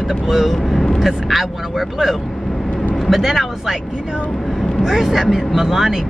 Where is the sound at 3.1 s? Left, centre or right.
Centre.